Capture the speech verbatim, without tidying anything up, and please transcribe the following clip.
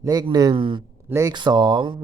เลข หนึ่ง เลข สอง